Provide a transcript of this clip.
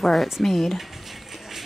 Where it's made.